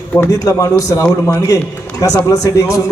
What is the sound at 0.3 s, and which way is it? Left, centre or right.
A man's voice, left.